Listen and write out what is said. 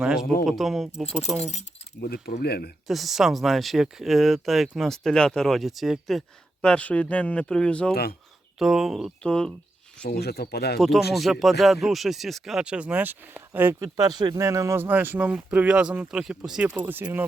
Знаєш, бо потім Буде проблеми. Ти сам знаєш, як, так як в нас телята родяться. Як ти першої днини не прив'язав, то Що вже то паде, потім вже паде, душі сі скаче, знаєш. А як від першої днини, воно, знаєш, воно прив'язано трохи посіпалося і воно.